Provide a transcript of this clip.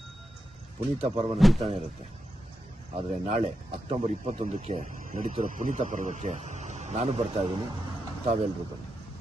ಪುನೀತ ಪರ್ವ ನಡೀತಾನೆ ಇರುತ್ತೆ. ಆದರೆ ನಾಳೆ ಅಕ್ಟೋಬರ್ 21ಕ್ಕೆ ನಡೀತಿರೋ ಪುನೀತ ಪರ್ವಕ್ಕೆ ನಾನು ಬರ್ತಾ ಇದ್ದೀನಿ, ತಾವೆಲ್ಲರೂ ಬನ್ನಿ.